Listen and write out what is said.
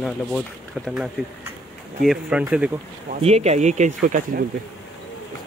वाला बहुत खतरनाक चीज़। ये फ्रंट से देखो, ये क्या, इसको क्या चीज़ बोलते हैं?